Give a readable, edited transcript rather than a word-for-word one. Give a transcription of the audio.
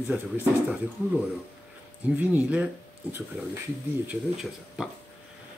Quest'estate con loro in vinile, in super audio CD, eccetera, eccetera. Ma